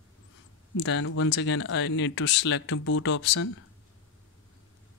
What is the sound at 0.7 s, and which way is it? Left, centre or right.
Speech, left.